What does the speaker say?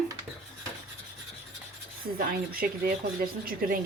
Siz de aynı bu şekilde yapabilirsiniz. Çünkü rengi